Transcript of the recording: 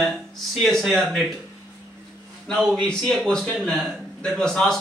CSIR NET. Now we see a question that was asked.